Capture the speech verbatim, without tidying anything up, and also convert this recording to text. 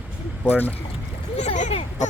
पण.